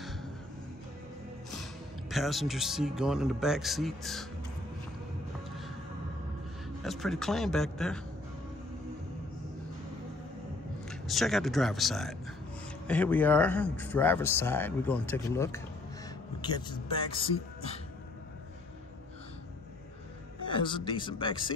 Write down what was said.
Passenger seat going in the back seats. That's pretty clean back there. Let's check out the driver's side. And here we are, driver's side. We're going to take a look. We catch the back seat. Yeah, it's a decent back seat.